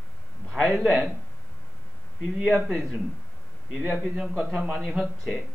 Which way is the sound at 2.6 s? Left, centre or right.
Centre.